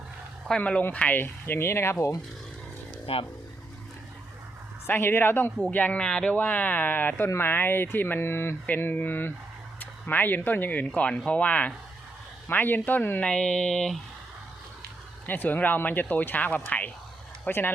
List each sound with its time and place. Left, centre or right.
0.5 s speech: centre
0.9 s speech: left
1.2 s speech: left
4.9 s speech: left
5.7 s speech: left
6.0 s speech: centre
6.3 s speech: left
8.8 s speech: left
12.5 s speech: left
13.2 s speech: centre
15.3 s speech: left